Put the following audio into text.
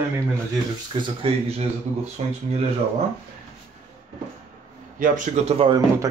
Miejmy nadzieję, że wszystko jest ok i że za długo w słońcu nie leżała. Ja przygotowałem mu